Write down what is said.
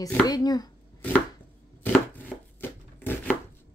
Среднюю.